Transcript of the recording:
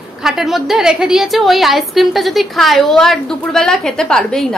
খাটের মধ্যে রেখে দিয়েছে। ওই আইসক্রিমটা যদি খায় ও আর দুপুরবেলা খেতে পারবেই না।